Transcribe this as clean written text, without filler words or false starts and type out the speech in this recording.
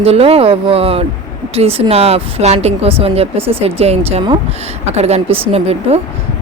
ఇందులో ట్రీస్ నా ప్లాంటింగ్ కోసం అని చెప్పేసి సెట్ చేయించాము. అక్కడ కనిపిస్తున్న బెడ్.